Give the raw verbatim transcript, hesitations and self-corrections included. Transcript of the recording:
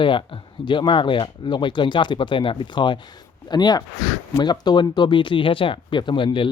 อะเยอะมากเลยอะลงไปเกิน เก้าสิบเปอร์เซ็นต์อะบิตคอย อันเนี้ยเหมือนกับตัวตัว บี ซี เอช อะเปรียบเสมือนเหรียญ